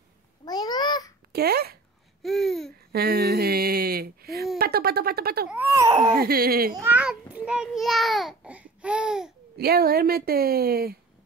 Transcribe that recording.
¿Qué? Pato, pato, pato, pato. Ya duérmete.